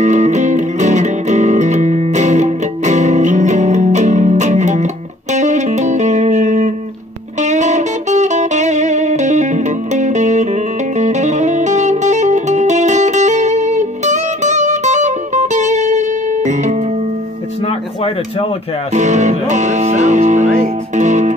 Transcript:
It's not quite a Telecaster, is it? No, but it sounds great.